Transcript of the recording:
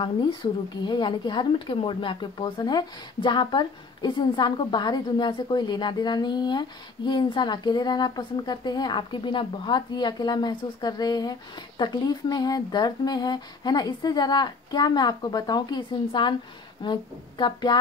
मांगनी शुरू की है, यानी कि हर्मिट के मोड में आपके पर्सन है, जहां पर इस इंसान को बाहरी दुनिया से कोई लेना देना नहीं है। ये इंसान अकेले रहना पसंद करते हैं, आपके बिना बहुत ही अकेला महसूस कर रहे हैं, तकलीफ में है, दर्द में है, है ना। इससे ज़्यादा क्या मैं आपको बताऊं कि इस इंसान का प्यार।